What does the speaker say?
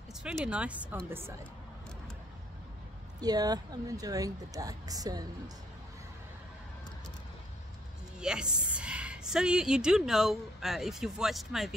It's really nice on this side. Yeah, I'm enjoying the ducks and yes. So you do know, if you've watched my